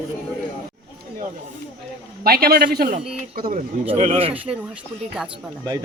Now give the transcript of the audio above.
ভাই, ক্যামেরাটা পিছন লন। আসলে নুহাশপল্লীর গাছপালা।